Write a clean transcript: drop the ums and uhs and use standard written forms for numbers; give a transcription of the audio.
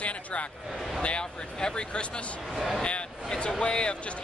Santa Tracker. They offer it every Christmas, and it's a way of just